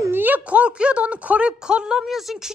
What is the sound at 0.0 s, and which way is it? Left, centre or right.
A woman's voice, centre.